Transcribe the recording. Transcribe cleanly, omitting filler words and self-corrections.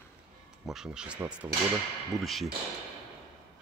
Машина 16 года, будущий.